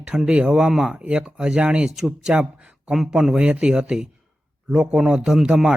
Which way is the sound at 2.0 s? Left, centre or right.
Centre.